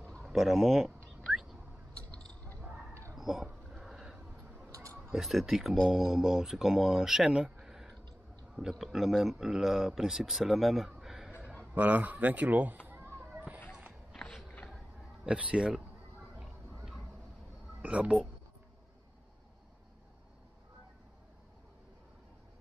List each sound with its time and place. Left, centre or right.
0.2 s speech: centre
1.3 s a sound: centre
2.1 s a sound: centre
3.2 s a sound: centre
4.6 s a sound: right
5.1 s speech: centre
11.4 s speech: right
12.8 s children playing: right
13.2 s children playing: right
14.1 s walk: centre
15.2 s speech: centre
17.8 s speech: centre